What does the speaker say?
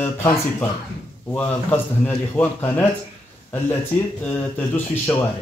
Principale. والقصد هنا الإخوان قناة التي تدوز في الشوارع.